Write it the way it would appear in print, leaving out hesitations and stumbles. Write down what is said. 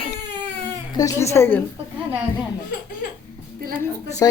कसली सायकल? नुसतं खाण्यावर ध्यान आहे. तिला नुसतं.